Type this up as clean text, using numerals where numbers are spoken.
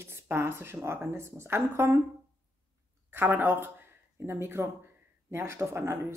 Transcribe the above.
Basisch im Organismus ankommen. Kann man auch in der Mikronährstoffanalyse.